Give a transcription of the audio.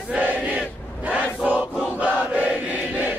Verir, ders okulda verilir.